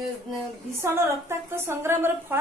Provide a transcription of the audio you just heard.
ଭୀଷଣ ରକ୍ତାକ୍ତ ସଂଗ୍ରାମର।